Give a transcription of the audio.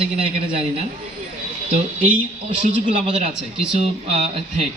কিনা এখানে জানি না। তো এই সুযোগগুলো আমাদের আছে কিছু। হ্যাঁ।